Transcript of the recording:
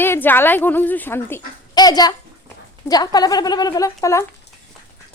জ্বালায় কোনো কিছু শান্তি। এ যা যা, পালা পালা পালা পালা পালা পালা।